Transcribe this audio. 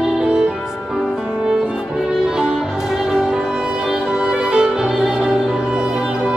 (no speech)